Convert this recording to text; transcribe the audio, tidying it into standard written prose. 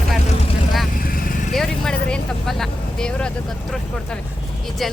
ಅಲ್ವಾ? ದೇವ್ರಿಗೆ ಮಾಡಿದ್ರೆ ಏನು ತಪ್ಪಲ್ಲ, ದೇವರು ಅದಕ್ಕೆ ಹತ್ರಷ್ಟು ಕೊಡ್ತಾರೆ. ಈ ಜನ.